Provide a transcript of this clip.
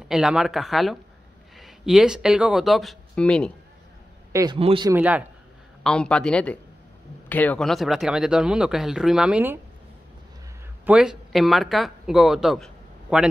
En la marca Halo, y es el GoGoTops Mini. Es muy similar a un patinete que lo conoce prácticamente todo el mundo, que es el Ruima Mini, pues en marca GoGoTops.